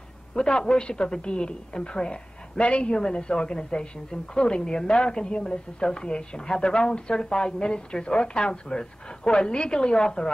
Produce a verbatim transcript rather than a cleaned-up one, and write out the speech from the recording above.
Without worship of a deity and prayer. Many humanist organizations, including the American Humanist Association, have their own certified ministers or counselors who are legally authorized.